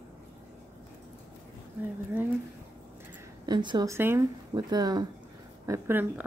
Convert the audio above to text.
I have the ring. And so same with the, I put in.